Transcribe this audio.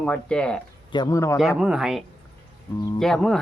ว่าแก้ แก้มือนะพ่อเนาะ แก้มือให้ แก้มือ